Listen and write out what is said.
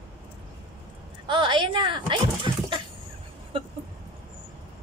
Oh, ayan na. Ayan na.